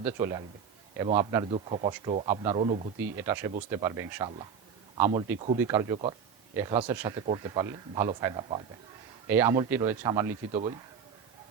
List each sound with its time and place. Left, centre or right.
0.0 s speech: centre